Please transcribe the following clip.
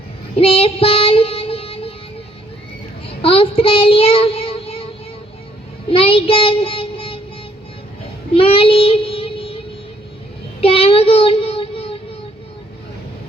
Nepal, Australia, Niger, Mali, Cameroon.